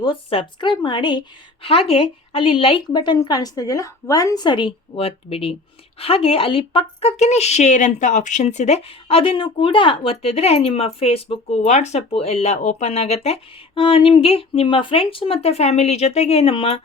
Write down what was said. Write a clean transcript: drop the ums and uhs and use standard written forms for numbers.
Subscribe ಮಾಡಿ. ಹಾಗೆ ಅಲ್ಲಿ ಲೈಕ್ ಬಟನ್ ಕಾಣಿಸ್ತಾ ಇದೆಯಲ್ಲ, ಒಂದು ಸರಿ ಒತ್ಬಿಡಿ. ಹಾಗೆ ಅಲ್ಲಿ ಪಕ್ಕಕ್ಕೇ ಶೇರ್ ಅಂತ ಆಪ್ಷನ್ಸ್ ಇದೆ, ಅದನ್ನು ಕೂಡ ಒತ್ತಿದ್ರೆ ನಿಮ್ಮ ಫೇಸ್ಬುಕ್ಕು, ವಾಟ್ಸಪ್ಪು ಎಲ್ಲ ಓಪನ್ ಆಗುತ್ತೆ. ನಿಮಗೆ ನಿಮ್ಮ ಫ್ರೆಂಡ್ಸ್ ಮತ್ತು ಫ್ಯಾಮಿಲಿ ಜೊತೆಗೆ ನಮ್ಮ.